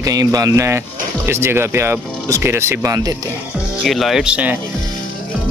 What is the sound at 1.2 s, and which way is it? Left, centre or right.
A man's voice, right.